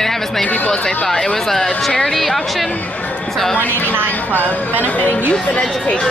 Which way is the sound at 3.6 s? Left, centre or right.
Left.